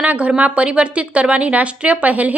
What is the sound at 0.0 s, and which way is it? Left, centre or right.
A woman's voice, right.